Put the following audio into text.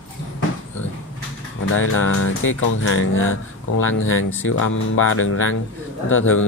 Và đây là cái con lăn hàng siêu âm ba đường răng. Chúng ta thường.